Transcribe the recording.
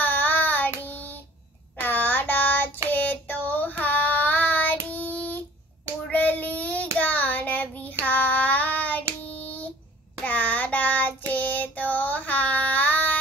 Radha Chetohari Murali Gana Vihari Radha Chetohari.